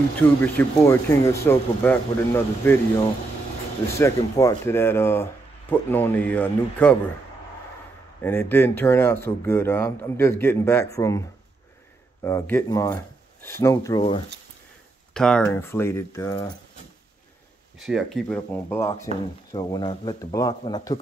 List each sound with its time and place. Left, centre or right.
0.4 s speech: centre
3.9 s speech: centre
8.2 s speech: centre
15.1 s speech: centre
17.7 s speech: centre